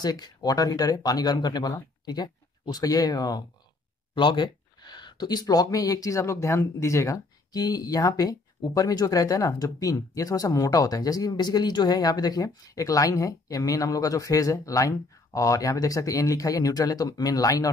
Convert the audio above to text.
एक water heater है, पानी गर्म करने वाला, ठीक है, उसका ये प्लग है। तो इस प्लग में एक चीज़ आप लोग ध्यान दीजिएगा कि यहाँ पे ऊपर में जो रहता है ना, जो पिन, ये थोड़ा सा मोटा होता है। जैसे कि बेसिकली जो है यहाँ पे देखिए एक लाइन है, ये मेन हम लोग का जो फेज है लाइन, और यहाँ पे देख सकते हैं एन लिखा है, ये न्यूट्रल है, तो मेन लाइन और